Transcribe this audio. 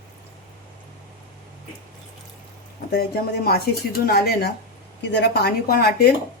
आता याच्यामध्ये मासे शिजून आले ना की जरा पाणी पण आटेल.